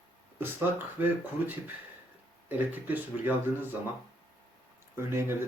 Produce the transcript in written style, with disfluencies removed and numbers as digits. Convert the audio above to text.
Islak ve kuru tip elektrikli süpürge aldığınız zaman, örneğin evde